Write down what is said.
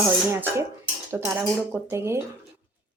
হয়নি আজকে, তো তাড়াহুড়ো করতে গিয়ে।